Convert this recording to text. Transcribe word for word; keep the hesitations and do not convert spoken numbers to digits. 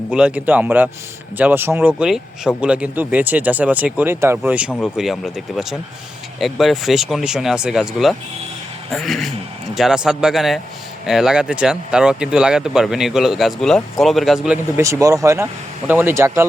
সবগুলা কিন্তু আমরা যারা সংগ্রহ করি সবগুলা কিন্তু বেছে যাচাই বাছাই করে তারপরে সংগ্রহ করি আমরা। দেখতে পাচ্ছেন একবারে ফ্রেশ কন্ডিশনে আছে গাছগুলা। যারা ছাদ বাগানে লাগাতে চান তারাও কিন্তু লাগাতে পারবেন এগুলো গাছগুলা। কলবের গাছগুলো কিন্তু বেশি বড় হয় না, মোটামুটি জাকড়া।